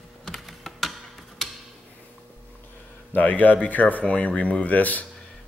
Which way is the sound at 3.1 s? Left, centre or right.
Left.